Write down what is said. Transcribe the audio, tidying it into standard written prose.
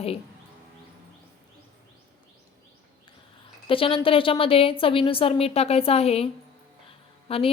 आहे. त्याच्यानंतर ह्याच्यामध्ये चवीनुसार मीठ टाकायचं आहे आणि.